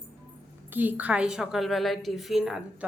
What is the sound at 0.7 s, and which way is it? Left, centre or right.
A woman's voice, centre.